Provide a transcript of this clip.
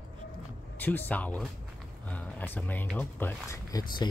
Too sour as a mango, but it's a